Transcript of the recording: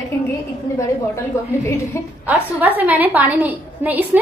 रखेंगे इतने बड़े बॉटल को अपने पेट में। और सुबह से मैंने पानी नहीं इसने।